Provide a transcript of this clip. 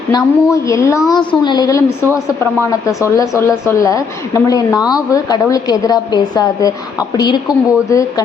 நம்ம எல்லா சூழ்நிலைகளும் விசுவாச பிரமாணத்தை சொல்ல சொல்ல சொல்ல நம்மளுடைய நாவு கடவுளுக்கு எதிராக பேசாது. அப்படி இருக்கும்போது.